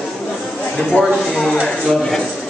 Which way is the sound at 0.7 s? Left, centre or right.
Centre.